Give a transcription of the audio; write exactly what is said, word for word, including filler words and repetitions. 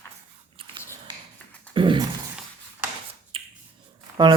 Bangla.